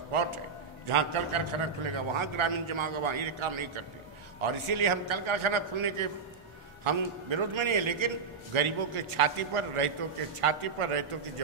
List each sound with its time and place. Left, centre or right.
0.1 s a man's voice: right